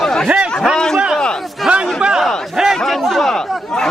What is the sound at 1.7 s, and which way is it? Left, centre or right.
Speech, right.